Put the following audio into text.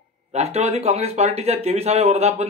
राष्ट्रवादी काँग्रेस पार्टीच्या 23व्या वर्धापन.